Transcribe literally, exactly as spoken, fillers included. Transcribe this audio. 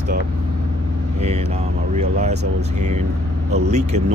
Up, and um, I realized I was hearing a leaking.